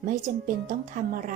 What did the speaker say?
ไม่จำเป็นต้องทำอะไร